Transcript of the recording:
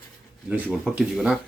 이런 식으로 벗겨지거나.